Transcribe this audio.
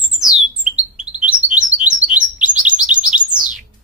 (no speech)